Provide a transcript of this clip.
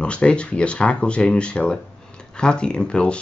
Nog steeds via schakelzenuwcellen gaat die impuls